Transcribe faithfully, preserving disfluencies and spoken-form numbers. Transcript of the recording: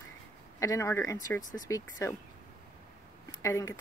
I didn't order inserts this week, so I didn't get